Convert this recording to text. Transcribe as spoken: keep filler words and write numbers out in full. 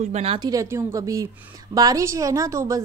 कुछ बनाती रहती हूँ। कभी बारिश है ना तो बस।